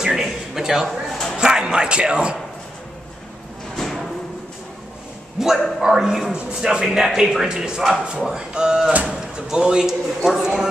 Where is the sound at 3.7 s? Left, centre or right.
Centre.